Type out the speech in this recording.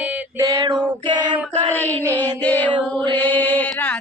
દેણું કેમ કરીને દેવું રે?